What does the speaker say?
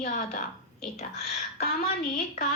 এটা কামানে।